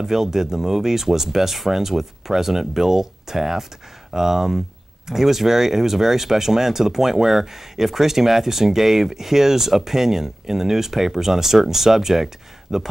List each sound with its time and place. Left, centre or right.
0.0 s speech: centre